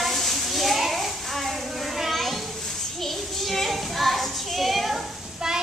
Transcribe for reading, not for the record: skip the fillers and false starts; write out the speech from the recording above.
Here are right teaches us to.